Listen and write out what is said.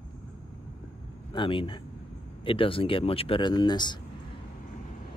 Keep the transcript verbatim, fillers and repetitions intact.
I mean, it doesn't get much better than this.